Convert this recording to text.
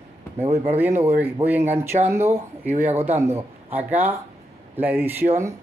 Me voy perdiendo, voy enganchando y voy acotando. Acá la edición.